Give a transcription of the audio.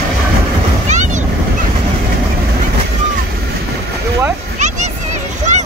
You what? This is a short.